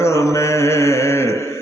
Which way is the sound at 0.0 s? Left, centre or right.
Left.